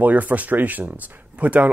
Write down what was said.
All your frustrations, put down